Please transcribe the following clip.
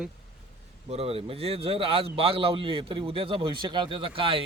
बरोबर आहे. म्हणजे जर आज बाग लावलेली आहे तरी उद्याचा भविष्यकाळ त्याचा काय आहे?